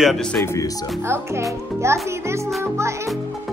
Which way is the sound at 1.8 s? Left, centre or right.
Right.